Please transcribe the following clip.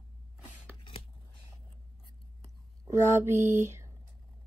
Robbie.